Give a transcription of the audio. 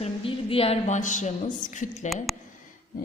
Bir diğer başlığımız kütle.